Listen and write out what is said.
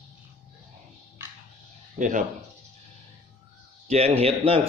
นี่ครับ แกงเห็ดนาง